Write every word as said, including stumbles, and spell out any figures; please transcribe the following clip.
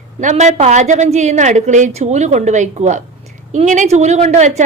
നമ്മൾ പാചകം ചെയ്യുന്ന അടുക്കളയിൽ ചൂല് കൊണ്ടുവയ്ക്കുക. ഇങ്ങനെ ചൂല് കൊണ്ടുവച്ചാൽ.